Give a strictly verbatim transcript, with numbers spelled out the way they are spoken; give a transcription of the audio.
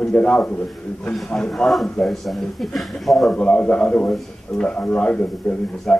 Couldn't get out. It was, you couldn't find a parking place, and it was horrible. I was, otherwise, I arrived at the building exactly.